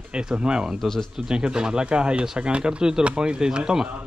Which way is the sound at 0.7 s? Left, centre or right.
Centre.